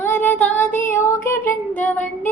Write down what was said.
नारदादि योगी वृंद.